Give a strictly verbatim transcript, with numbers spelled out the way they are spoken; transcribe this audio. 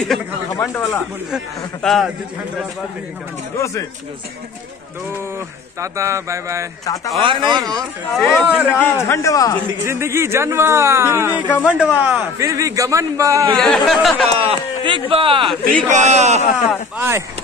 घमंड वाला जोर से। तो tata bye bye. Tata और और और जिंदगी झंडवा, जिंदगी जनवा, फिर भी घमंडवा, फिर भी गमन बा, ठीक बा, ठीक बा, बाय।